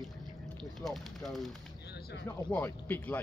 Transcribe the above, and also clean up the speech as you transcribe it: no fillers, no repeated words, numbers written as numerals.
This lock goes, it's not a wide, big lake.